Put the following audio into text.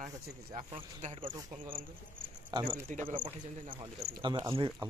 ଅଛି କିଛି। ଆପଣ ସିଧା ହେଡ଼କ୍ୱାର୍ଟରକୁ ଫୋନ୍ କରନ୍ତୁ। ଆମେ ଦୁଇଟା ପିଲା ପଠେଇଛନ୍ତି ନା? ହଁ, ଦୁଇଟା ପିଲା। ଆମେ।